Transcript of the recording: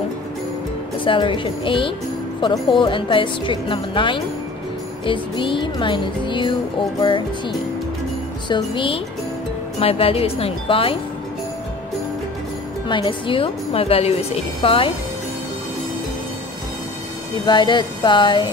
Acceleration A for the whole entire strip number 9 is V minus U over T. So V, my value is 95, minus U, my value is 85, divided by